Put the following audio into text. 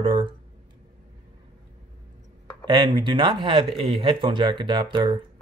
And we do not have a headphone jack adapter.